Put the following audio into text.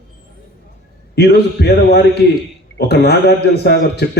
ఈరోజు పేదవారికి ఒక నాగార్జున సాగర్ చిట్ట.